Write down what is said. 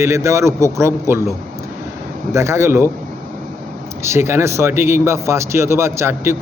ফেলে দেওয়ার উপক্রম করল। দেখা গেল সেখানে 6টি কিংবা 5টি অথবা 4টি।